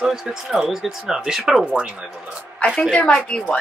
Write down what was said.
Always good to know. Always good to know. They should put a warning label though. I think there might be one.